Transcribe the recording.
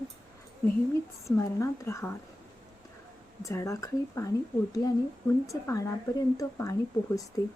नेहमीच स्मरणात राहाल. झाडाखाली पाणी ओतल्याने उंच पानापर्यंत पाणी पोहोचते.